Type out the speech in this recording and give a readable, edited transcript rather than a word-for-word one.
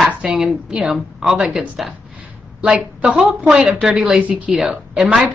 Fasting and, you know, all that good stuff. Like, the whole point of Dirty Lazy Keto, in my